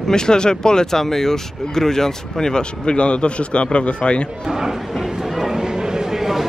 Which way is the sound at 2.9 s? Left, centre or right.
Left.